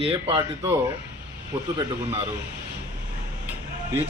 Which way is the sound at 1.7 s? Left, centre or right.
Centre.